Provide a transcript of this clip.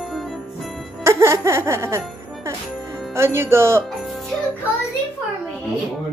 On you go. It's too cozy for me.